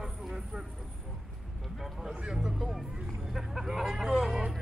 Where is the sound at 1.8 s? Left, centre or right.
Centre.